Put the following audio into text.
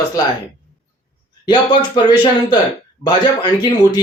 बसला आहे. या पक्ष प्रवेशानंतर भाजप आणखीन मोठी.